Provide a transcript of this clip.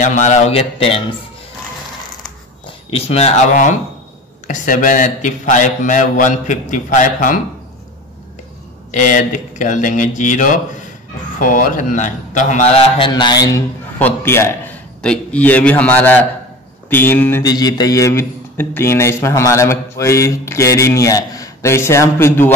हमारा हो गया टेंस। इसमें अब हम 785 में 155 हम ऐड कर देंगे, 0 4 9, तो हमारा है 940 आया। तो ये भी हमारा 3 डिजिट है, ये भी 3 है, इसमें हमारा में कोई कैरी नहीं आया। तो इसे हम फिर दोबारा।